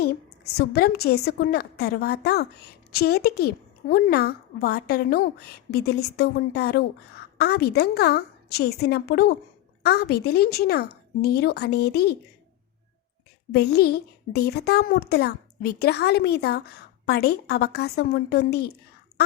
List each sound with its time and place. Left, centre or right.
0.5 s a woman's voice: left
13.5 s a woman's voice: left